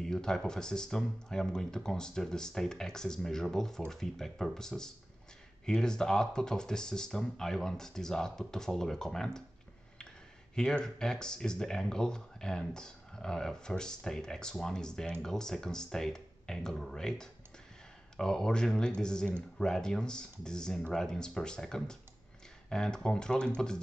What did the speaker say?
Type of a system. I am going to consider the state X is measurable for feedback purposes. Here is the output of this system. I want this output to follow a command. Here X is the angle, and first state x1 is the angle, second state angular rate. Originally this is in radians, this is in radians per second. And control input is